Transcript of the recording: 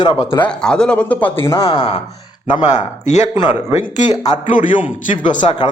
ஹைதராபாத்தில். அதில் வந்து பார்த்தீங்கன்னா நம்ம இயக்குனர் வெங்கி அட்லூரியும் சீஃப் கெஸ்டாக.